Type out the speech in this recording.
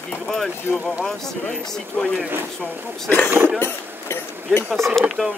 Vivra, elle durera si les citoyens qui sont autour s'impliquent, viennent passer du temps.